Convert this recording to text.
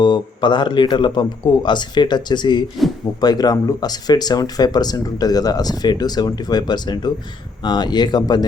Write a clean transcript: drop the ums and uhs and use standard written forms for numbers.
16 లీటర్ల పంపుకు అసిఫేట్ వచ్చేసి 30 గ్రాములు. అసిఫేట్ 75% ఉంటుంది కదా, అసిఫేట్ 75% ఏ కంపెనీ.